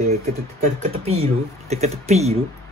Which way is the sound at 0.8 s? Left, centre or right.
Centre.